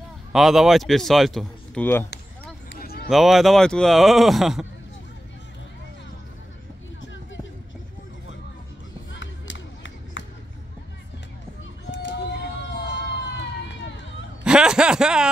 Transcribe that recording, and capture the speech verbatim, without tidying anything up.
А давай теперь сальто туда. Давай, давай туда.